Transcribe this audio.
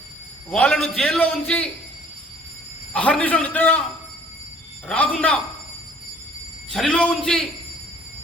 వాళ్ళను జైల్లో ఉంచి అహర్నిశలు నిద్ర రాకుండా చలిలో ఉంచి.